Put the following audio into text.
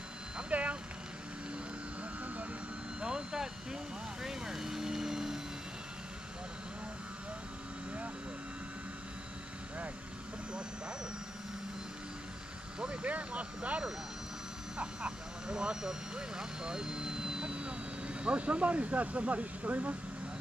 I'm down. Someone's got two streamers. Yeah. Greg. Somebody lost the battery. Bobby Darren lost the battery. I lost a streamer, I'm sorry. Oh, somebody's got somebody's streamer.